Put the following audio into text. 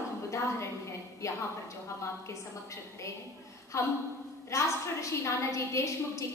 उदाहरण है यहाँ पर जो हम आपके समक्ष खड़े हैं। हम राष्ट्र ऋषि नानाजी देशमुख जी।